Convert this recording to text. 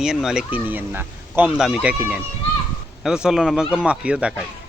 নইলে কিনিয়েন না, কম দামিটা কিনেন। এবার চলো আমাকে মাফিও দেখাই।